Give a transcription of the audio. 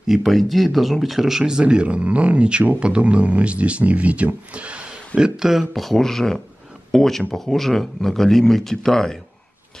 И по идее должно быть хорошо изолировано, но ничего подобного мы здесь не видим. Это похоже, очень похоже на голимый Китай.